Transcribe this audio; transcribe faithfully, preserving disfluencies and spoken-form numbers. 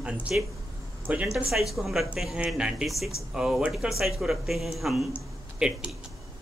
Uncheck. Horizontal size को हम रखते हैं छियानवे और वर्टिकल साइज को रखते हैं हम अस्सी।